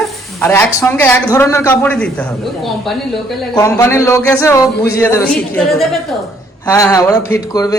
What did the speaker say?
আর একসঙ্গে এক ধরনের কাপড়ই দিতে হবে। কোম্পানির লোক এসে ও বুঝিয়ে দেবে, শিখিয়ে দেবে। তো? হ্যাঁ হ্যাঁ, ওরা ফিট করবে।